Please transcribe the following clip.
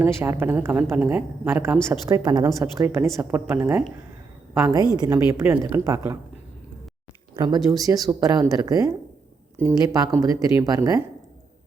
Share பண்ணுங்கள், comment பண்ணுங்கள். மறக்காமல் சப்ஸ்கிரைப் பண்ணாதவங்க சப்ஸ்கிரைப் பண்ணி சப்போர்ட் பண்ணுங்கள். வாங்க, இது நம்ம எப்படி வந்திருக்குன்னு பார்க்கலாம். ரொம்ப ஜூஸியாக சூப்பராக வந்திருக்கு. நீங்களே பார்க்கும்போதே தெரியும் பாருங்கள்.